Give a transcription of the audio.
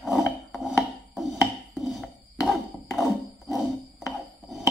(no speech)